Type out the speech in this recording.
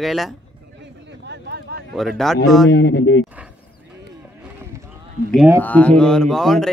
கையில் ஒரு dot ball. அருமையான பந்து. கேப். அங்க ஒரு பவுண்டரி.